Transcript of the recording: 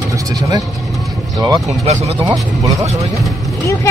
স্টেশনে। তো বাবা কোন ক্লাস হলো তোমার, বলে দাও সবাইকে।